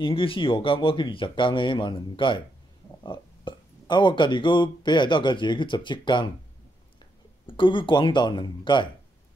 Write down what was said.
𪜶去四五工，我去20工的嘛两摆。啊，我家己阁北海道家己一个去17工，阁去广岛两摆。